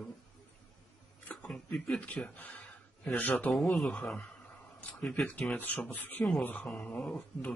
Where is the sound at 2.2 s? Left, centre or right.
Left.